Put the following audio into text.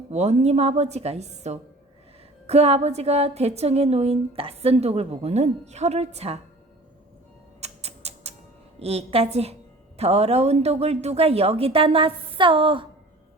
원님 아버지가 있어. 그 아버지가 대청에 놓인 낯선 독을 보고는 혀를 차. 이까지 더러운 독을 누가 여기다 놨어.